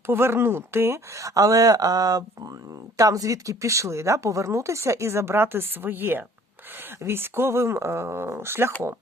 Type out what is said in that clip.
Повернути, але там, звідки пішли, да, повернутися і забрати своє військовим шляхом.